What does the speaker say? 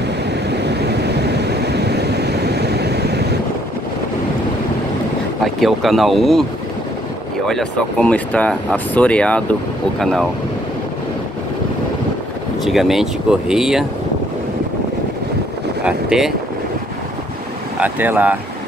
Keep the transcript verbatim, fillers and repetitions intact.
Aqui é o canal um e olha só como está assoreado o canal. Antigamente corria até, até lá.